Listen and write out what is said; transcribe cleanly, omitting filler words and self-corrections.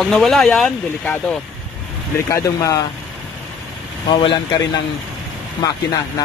Pag nawala yan, delikado. Delikadong mawalan ka rin ng makina na.